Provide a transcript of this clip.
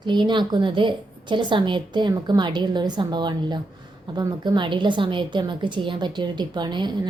Clean ആക്കുന്നത് ചില സമയത്ത് നമുക്ക് മടിയുള്ളൊരു സംഭവമാണല്ലോ. അപ്പോൾ നമുക്ക് മടിയുള്ള സമയത്ത് നമുക്ക് ചെയ്യാൻ പറ്റിയൊരു ടിപ്പാണ്.